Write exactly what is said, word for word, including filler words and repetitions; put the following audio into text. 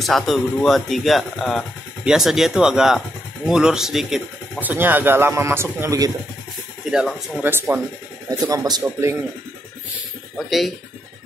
Satu, dua, tiga, uh, biasa dia tuh agak ngulur sedikit, maksudnya agak lama masuknya begitu, tidak langsung respon. Nah, itu kampas koplingnya. Oke.